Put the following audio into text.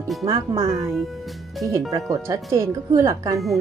อีกมากมาย ที่เห็นปรากฏชัดเจนก็คือหลักการห่วง